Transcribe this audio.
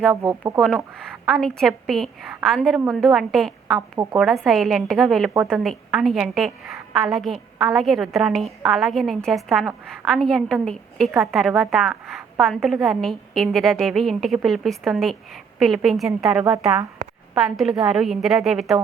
ఒప్పుకోను అని చెప్పి అందరి ముందు అంటే అప్పు కూడా సైలెంట్గా వెళ్ళిపోతుంది అని అంటే అలాగే అలాగే రుద్రాని అలాగే నేను చేస్తాను అని అంటుంది. ఇక తర్వాత పంతులు గారిని ఇందిరాదేవి ఇంటికి పిలిపిస్తుంది. పిలిపించిన తర్వాత పంతులు గారు ఇందిరాదేవితో.